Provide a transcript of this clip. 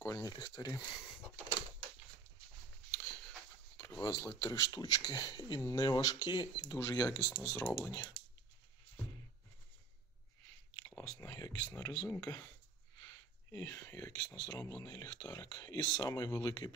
Прикольні ліхтарі. Привезли три штучки. І не важкі, і дуже якісно зроблені. Класна якісна резинка. І якісно зроблений ліхтарик. І самий великий.